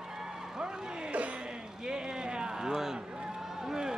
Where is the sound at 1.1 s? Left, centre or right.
Right.